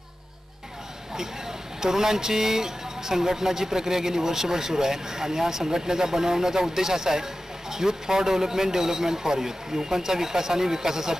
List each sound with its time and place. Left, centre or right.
1.8 s speech: centre